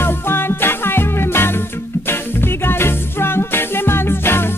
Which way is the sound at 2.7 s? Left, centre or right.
Left.